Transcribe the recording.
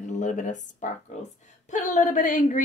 A little bit of sparkles. Put a little bit of ingredients.